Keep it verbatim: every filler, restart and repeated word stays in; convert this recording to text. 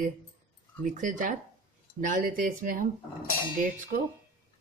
Mixer jar डाल देते हैं इसमें हम डेट्स को।